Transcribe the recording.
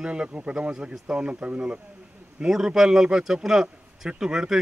పెద్ద మనుషులకు ఇస్తా ఉన్నాం. తవ్వినోళ్ళకు 3 రూపాయలు 40 చొప్పున చెట్టు పెడితే.